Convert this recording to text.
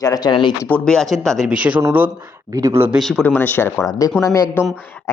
যারা চ্যানেলে ইতিপূর্বে আছেন তাদের বিশেষ অনুরোধ, ভিডিওগুলো বেশি পরিমাণে শেয়ার করা। দেখুন, আমি একদম।